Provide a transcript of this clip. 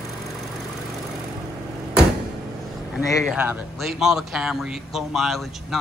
And there you have it. Late model Camry, low mileage,